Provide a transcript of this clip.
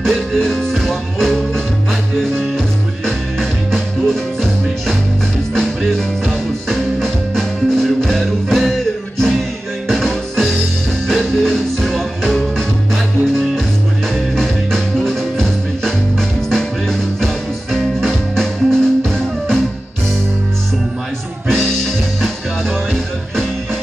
Perder o seu amor, vai ter que escolher entre todos os peixinhos que estão presos a você. Eu quero ver o dia em que você perder o seu amor, vai ter que escolher entre todos os peixinhos que estão presos a você. Sou mais um peixe que fisgado ainda vive.